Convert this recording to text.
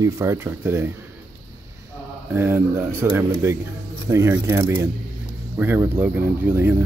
New fire truck today, and so they're having a big thing here in Canby, and we're here with Logan and Juliana.